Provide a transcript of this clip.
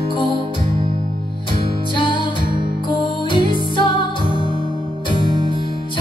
꼭 잡고 있어.